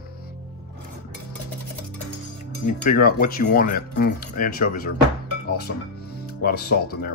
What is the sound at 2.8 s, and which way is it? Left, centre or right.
Speech, left.